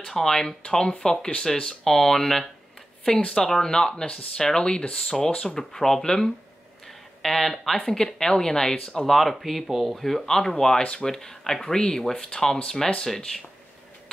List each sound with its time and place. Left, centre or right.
0.0 s speech: centre
9.1 s speech: centre
10.8 s speech: left
11.1 s speech: centre